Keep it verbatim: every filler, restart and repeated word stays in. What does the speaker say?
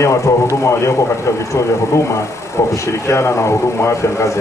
Watoa huduma walioko katika vituo vya huduma kwa kushirikiana na wahudumu wa afya ngazi.